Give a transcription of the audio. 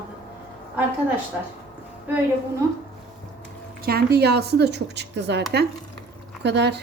Arkadaşlar böyle bunu kendi yağısı da çok çıktı zaten. Bu kadar.